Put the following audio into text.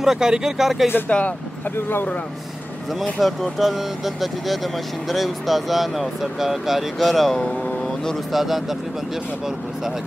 څومره کاریګر کار کوي دلته حبیب الله وروره؟ زمونږ سره ټوټل دلته چې دی د ماشیندرۍ استادان او کاریګر او نور استادان تقریبا 30 نفرو پر ساحه.